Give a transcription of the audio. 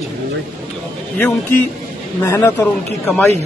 ये उनकी मेहनत और उनकी कमाई है।